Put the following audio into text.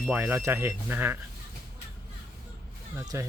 บ่อยๆเราจะเห็นนะฮะ เราจะ